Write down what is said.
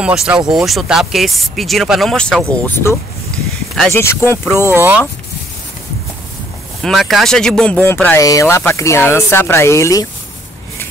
Mostrar o rosto, tá? Porque eles pediram pra não mostrar o rosto. A gente comprou, ó, uma caixa de bombom pra ela, pra criança, pra ele.